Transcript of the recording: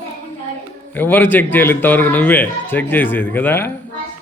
ఎవరు చెక్ చేయాలి ఇంతవరకు, నువ్వే చెక్ చేసేది కదా.